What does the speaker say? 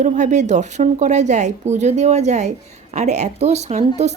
ভাবে দর্শন করা যায়, পুজো দেওয়া যায়, আর এত শান্ত।